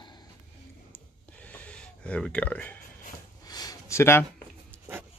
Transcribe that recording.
There we go. Sit down.